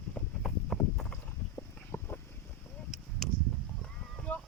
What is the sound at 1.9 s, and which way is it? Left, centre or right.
Boat, left.